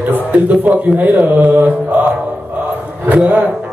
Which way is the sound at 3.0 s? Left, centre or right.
Right.